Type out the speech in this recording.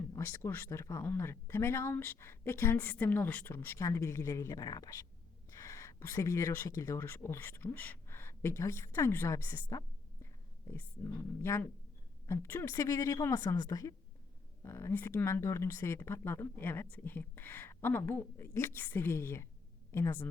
Açlık oruçları falan onları temele almış ve kendi sistemini oluşturmuş kendi bilgileriyle beraber. Bu seviyeleri o şekilde oluşturmuş ve hakikaten güzel bir sistem. Yani tüm seviyeleri yapamasanız dahi, nitekim ben 4. seviyede patladım. Evet. Ama bu ilk seviyeyi en azından.